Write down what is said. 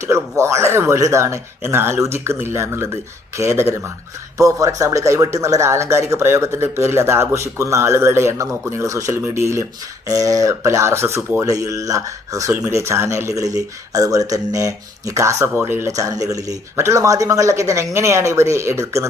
വളരെ വലുതാണ് എന്ന് ആലോചിക്കുന്നില്ല എന്നുള്ളത് ഖേദകരമാണ്. ഇപ്പോൾ ഫോർ എക്സാമ്പിൾ കൈവെട്ട് എന്നുള്ളൊരു ആലങ്കാരിക പ്രയോഗത്തിന്റെ പേരിൽ അത് ആഘോഷിക്കുന്ന ആളുകളുടെ എണ്ണം നോക്കൂ നിങ്ങൾ. സോഷ്യൽ മീഡിയയിൽ പല RSS പോലെയുള്ള സോഷ്യൽ മീഡിയ ചാനലുകളിൽ, അതുപോലെ തന്നെ ഈ കാസ പോലെയുള്ള ചാനലുകളിൽ, മറ്റുള്ള മാധ്യമങ്ങളിലൊക്കെ ഇതിനെങ്ങനെയാണ് ഇവർ എടുക്കുന്നത്?